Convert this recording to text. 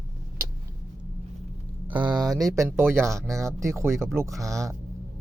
นี่เป็นตัวอย่างนะครับที่คุยกับลูกค้า